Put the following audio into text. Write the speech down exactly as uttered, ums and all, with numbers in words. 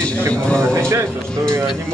Чем отличаются, что они.